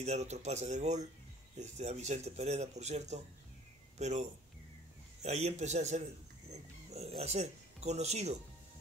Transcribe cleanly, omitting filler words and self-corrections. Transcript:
Dar otro pase de gol, a Vicente Pereda, por cierto, pero ahí empecé a ser conocido.